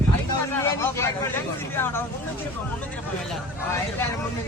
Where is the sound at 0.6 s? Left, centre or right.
Centre.